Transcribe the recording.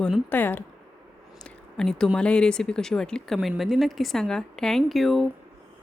बनून तयार. आणि तुम्हाला ही रेसिपी कशी वाटली कमेंटमध्ये नक्की सांगा. Thank you.